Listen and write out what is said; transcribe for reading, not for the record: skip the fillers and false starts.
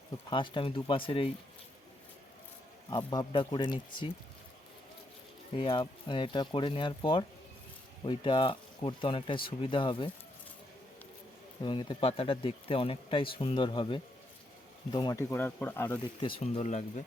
তো ফার্স্ট আমি দুপাশের এই আবভাবটা করে নিচ্ছি। এই এটা করে নেওয়ার পর ওইটা করতে অনেকটাই সুবিধা হবে এবং এতে পাতাটা দেখতে অনেকটাই সুন্দর হবে। দোমাটি করার পর আরও দেখতে সুন্দর লাগবে।